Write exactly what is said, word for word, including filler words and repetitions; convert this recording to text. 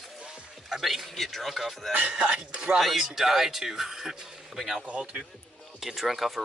I bet you can get drunk off of that. I promise bet you die too. Bring alcohol too? Get drunk off of.